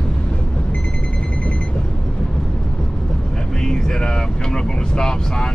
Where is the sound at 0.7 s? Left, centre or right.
Left.